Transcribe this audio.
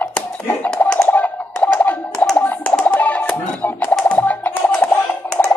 ¿Qué?